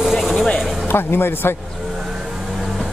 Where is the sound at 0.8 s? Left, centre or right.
Left.